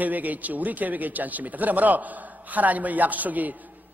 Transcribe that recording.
계획에 있지 우리 계획에 있지 않습니다. 그러므로 하나님의 약속이